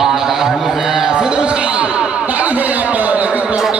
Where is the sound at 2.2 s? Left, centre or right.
Right.